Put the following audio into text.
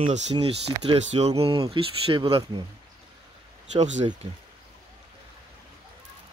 Sinir, stres, yorgunluk hiçbir şey bırakmıyor. Çok zevkli.